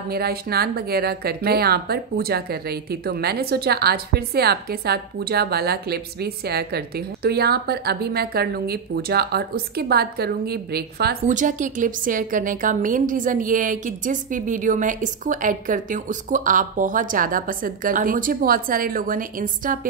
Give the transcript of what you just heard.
मेरा स्नान वगैरह करके मैं यहाँ पर पूजा कर रही थी, तो मैंने सोचा आज फिर से आपके साथ पूजा वाला क्लिप्स भी शेयर करती हूँ। तो यहाँ पर अभी मैं कर लूंगी पूजा और उसके बाद करूंगी ब्रेकफास्ट। पूजा के क्लिप्स शेयर करने का मेन रीजन ये है कि जिस भी वीडियो में इसको ऐड करती हूँ उसको आप बहुत ज्यादा पसंद करते हैं। और मुझे बहुत सारे लोगों ने इंस्टा पे